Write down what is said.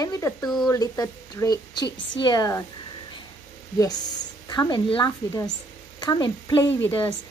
With the two little red cheeks here. Yes, come and laugh with us. Come and play with us.